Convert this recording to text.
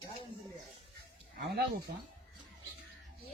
அவன் தான் கூப்பிட்டான்.